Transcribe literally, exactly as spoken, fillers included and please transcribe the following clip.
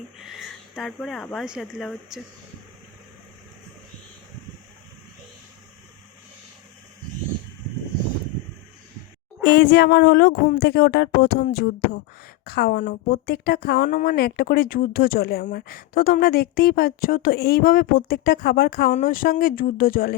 তারপরে আবার স্যাঁতলা হচ্ছে। এই যে আমার হলো ঘুম থেকে ওঠার প্রথম যুদ্ধ, খাওয়ানো। প্রত্যেকটা খাওয়ানো মানে একটা করে যুদ্ধ চলে আমার। তো তোমরা দেখতেই পাচ্ছ, তো এইভাবে প্রত্যেকটা খাবার খাওয়ানোর সঙ্গে যুদ্ধ চলে।